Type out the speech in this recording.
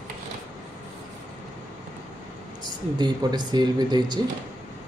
ଦୁଇ ପଟେ ସିଲ୍ ବି ଦେଇଛି।